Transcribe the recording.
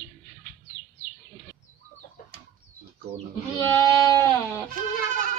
កូន។